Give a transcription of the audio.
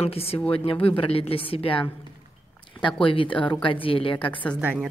Сегодня выбрали для себя такой вид рукоделия, как создание.